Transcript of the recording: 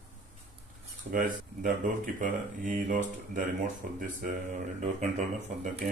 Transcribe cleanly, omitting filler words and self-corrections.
So guys, the doorkeeper, he lost the remote for this door controller for the.